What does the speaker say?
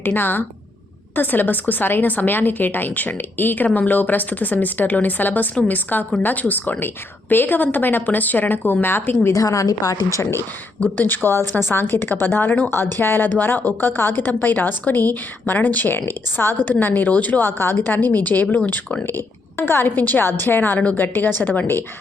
పెట్టిన సిలబస్కు సరైన సమయాన్ని కేటాయించండి. ఈ క్రమంలో ప్రస్తుత సెమిస్టర్లోని సిలబస్ను మిస్ కాకుండా చూసుకోండి. వేగవంతమైన పునశ్చరణకు మ్యాపింగ్ విధానాన్ని పాటించండి. గుర్తుంచుకోవాల్సిన సాంకేతిక పదాలను అధ్యాయాల ద్వారా ఒక్క కాగితంపై రాసుకొని మననం చేయండి. సాగుతున్నన్ని రోజులు ఆ కాగితాన్ని మీ జేబులో ఉంచుకోండి. అనిపించే అధ్యయనాలను గట్టిగా చదవండి.